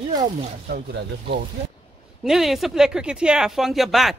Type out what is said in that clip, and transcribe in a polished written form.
Yeah, man. So we could have just go out here. Neil used to play cricket here. I found your bat.